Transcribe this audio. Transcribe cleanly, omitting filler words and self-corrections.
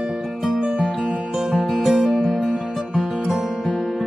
(no speech)